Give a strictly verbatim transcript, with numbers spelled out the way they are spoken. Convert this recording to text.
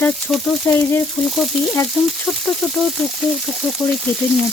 ছোট সাইজের ফুলকপি একদম ছোট্ট ছোট টুকরো টুকরো করে কেটে নিয়েছি।